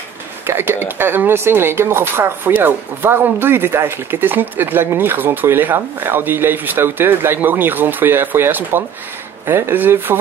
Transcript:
Kijk, meneer Singeling, ik heb nog een vraag voor jou. Waarom doe je dit eigenlijk? Het lijkt me niet gezond voor je lichaam, al die leverstoten. Het lijkt me ook niet gezond voor je hersenpan. Hè? Dus voor